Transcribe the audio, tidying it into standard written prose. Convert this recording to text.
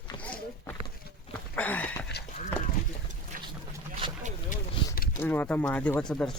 मग आता महादेवाचं दर्शन.